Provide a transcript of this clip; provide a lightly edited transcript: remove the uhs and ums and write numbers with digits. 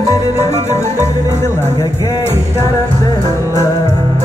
Like a gay tarantella.